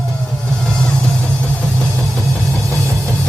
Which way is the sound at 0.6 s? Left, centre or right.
Centre.